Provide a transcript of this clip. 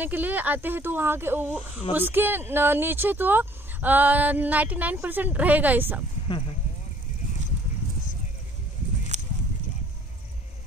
के लिए आते हैं तो वहाँ के उसके नीचे तो 99% रहेगा ही सब।